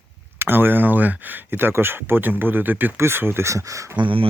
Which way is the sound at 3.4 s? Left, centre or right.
Right.